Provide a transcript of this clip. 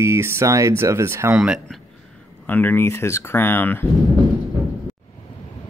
The sides of his helmet underneath his crown.